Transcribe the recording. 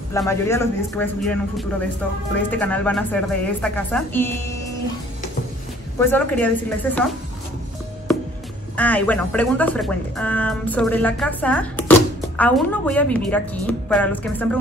La mayoría de los videos que voy a subir en un futuro de este canal van a ser de esta casa. Y pues solo quería decirles eso. Ah, y bueno, preguntas frecuentes. Sobre la casa, aún no voy a vivir aquí. Para los que me están preguntando.